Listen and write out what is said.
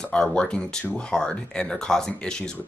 Are working too hard and they're causing issues with